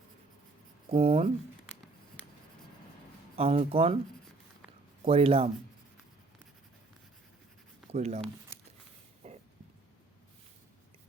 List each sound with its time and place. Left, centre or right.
0.9 s speech: right
3.3 s speech: right
5.0 s speech: right
7.9 s speech: right
9.2 s a sound: right